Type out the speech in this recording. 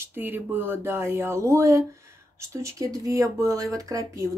4 было, да, и алоэ штучки 2 было, и вот крапива.